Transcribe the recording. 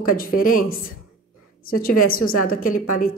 A diferença? Se eu tivesse usado aquele palito.